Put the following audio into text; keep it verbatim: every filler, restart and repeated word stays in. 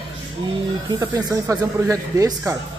E quem tá pensando em fazer um projeto desse, cara,